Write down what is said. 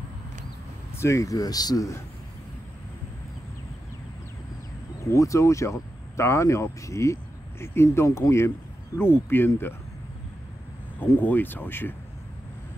这个是湖州桥打鸟皮运动公园路边的红火蚁巢穴。